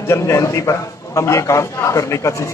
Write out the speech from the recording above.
जन्म जयंती पर हम ये काम करने का सिलसिला।